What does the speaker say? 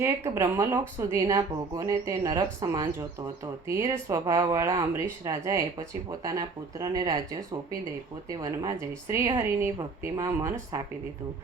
છેક બ્રહ્મલોક સુધીના ભોગોને તે નરક સમાન જોતો હતો. ધીર સ્વભાવવાળા અંબરીશ રાજાએ પછી પોતાના પુત્રને રાજ્ય સોંપી દઈ પોતે વનમાં જઈ શ્રીહરિની ભક્તિમાં મન સ્થાપી દીધું.